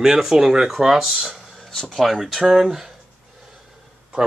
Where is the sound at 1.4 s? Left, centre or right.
Centre.